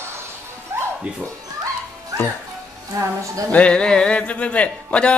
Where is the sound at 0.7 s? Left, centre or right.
Right.